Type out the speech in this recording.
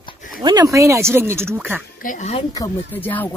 Wannan fa yana jiran ya ji duka. Kai a hankali mu ta jagwa.